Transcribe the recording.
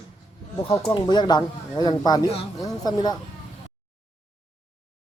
บ่เข้ากล้องบ่อยากดังอย่างปานนี้ซ้ำนี้ละ